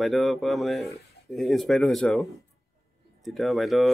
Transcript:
বাইদেউৰ পৰা মানে ইনস্পায়াৰ্ড হৈছোঁ আৰু তেতিয়া বাইদেউ।